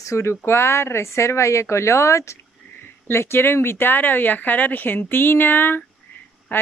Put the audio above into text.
Surucuá, Reserva y Ecolodge. Les quiero invitar a viajar a Argentina, a